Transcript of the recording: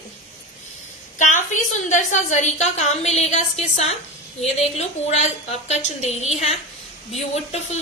काफी सुंदर सा जरी का काम मिलेगा इसके साथ। ये देख लो, पूरा आपका चंदेरी है, ब्यूटीफुल।